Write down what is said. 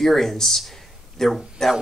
Experience, there that.